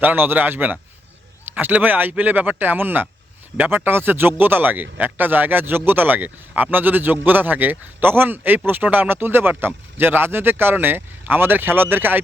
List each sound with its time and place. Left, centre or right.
0.0 s a man's voice: right